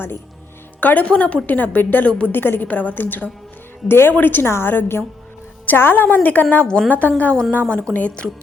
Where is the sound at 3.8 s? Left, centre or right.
Left.